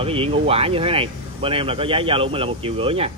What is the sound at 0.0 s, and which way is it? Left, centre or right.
Speech, centre.